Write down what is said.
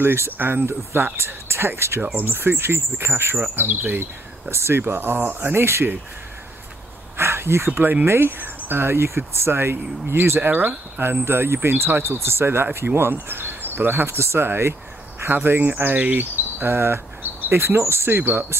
Loose and that texture on the Fuchi, the Kashira and the Tsuba are an issue. You could blame me, you could say user error, and you'd be entitled to say that if you want, but I have to say, having a, if not Tsuba,